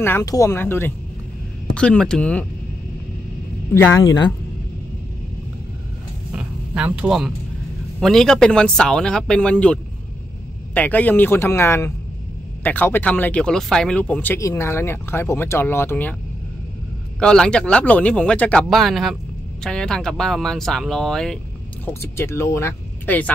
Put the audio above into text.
น้ำท่วมนะดูดิ ขึ้นมาถึง ยางอยู่นะ น้ำท่วม วันนี้ก็เป็นวันเสาร์นะครับเป็นวันหยุด แต่ก็ยังมีคนทำงาน แต่เขาไปทำอะไรเกี่ยวกับรถไฟไม่รู้ผมเช็คอินนานแล้วเนี่ยเขาให้ผมมาจอดรอตรงเนี้ย ก็หลังจากรับโหลดนี้ผมก็จะกลับบ้านนะครับใช้ระยะทางกลับบ้านประมาณ367โลนะเอ้ย